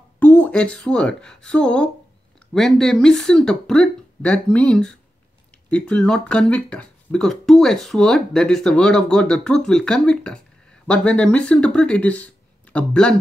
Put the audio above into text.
Two-edged sword. So when they misinterpret, that means it will not convict us. Because two-edged sword, that is the word of God, the truth will convict us. But when they misinterpret, it is a blunt.